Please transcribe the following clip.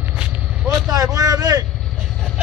Motaj, Bojane!